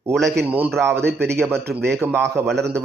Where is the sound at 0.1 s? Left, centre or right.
Centre.